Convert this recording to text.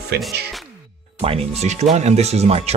Finish. My name is Istvan and this is my channel.